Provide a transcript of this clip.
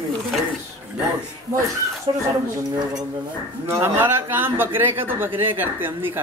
हमारा काम बकरे का तो बकरे करते हैं, हम नहीं।